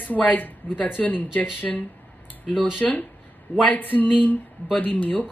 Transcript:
White glutathione injection lotion, whitening body milk.